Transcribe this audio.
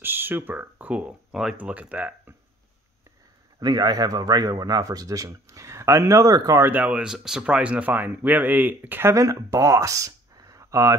Super cool. I like to look at that. I think I have a regular one, not first edition. Another card that was surprising to find. We have a Kevin Boss.